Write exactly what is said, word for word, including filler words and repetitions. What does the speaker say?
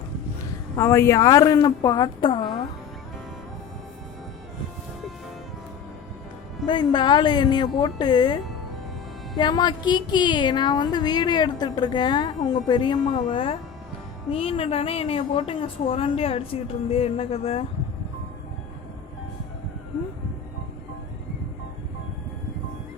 அவ யாருன்னு பார்த்தா இந்த இந்த ஆள் என்னைய போட்டு, ஏம்மா கீக்கி, நான் வந்து வீடியோ எடுத்துட்டு இருக்கேன் உங்கள் பெரியம்மாவை, நீ என்னடானே என்னைய போட்டு இங்கே சுரண்டி அடிச்சுக்கிட்டு இருந்தே, என்ன கதை? ம்?